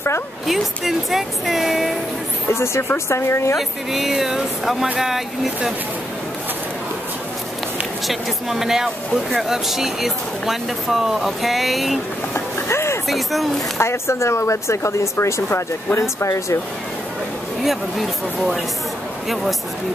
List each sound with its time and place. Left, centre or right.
0.5 s speech: centre
2.5 s speech: left
3.5 s speech: centre
8.1 s speech: centre
12.4 s a sound: left
13.1 s speech: centre
13.7 s speech: left
17.6 s speech: centre